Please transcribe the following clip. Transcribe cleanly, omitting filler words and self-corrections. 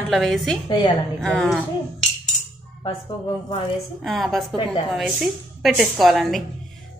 దాంట్లో వేసి వేయాలండి. ఇట్లా వేసి పసుపు కుంకుమ వేసి పసుపు కుంకుమ వేసి పెట్టేసుకోవాలండి.